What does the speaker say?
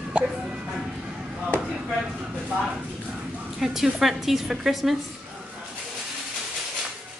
Well, two front teeth, but bottom teeth. Her two front teeth for Christmas.